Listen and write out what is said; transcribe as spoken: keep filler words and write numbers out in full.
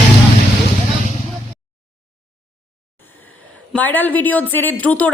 Viral ভিডিওর জেরে দ্রুত।